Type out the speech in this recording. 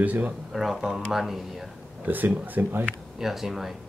You see what? Around about a month already. The same eye? Yeah, same eye.